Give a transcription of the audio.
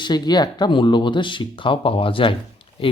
গিয়ে একটা মূল্যবোধের শিক্ষাও পাওয়া যায়। এই।